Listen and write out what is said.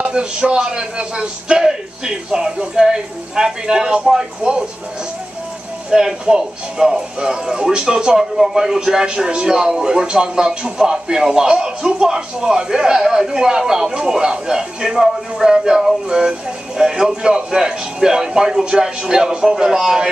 This is Sean, and this is Dave's theme song, okay? Happy now? Where's my quotes, man? And quotes. No. We're still talking about Michael Jackson. No, we're talking about Tupac being alive. Oh, Tupac's alive, yeah. Yeah, new rap album coming out, yeah. He came out with a new rap album, and he'll be up next. Yeah. Like Michael Jackson was the Book of Life.